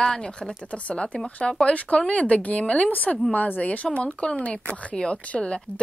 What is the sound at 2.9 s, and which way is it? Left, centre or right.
Speech, left.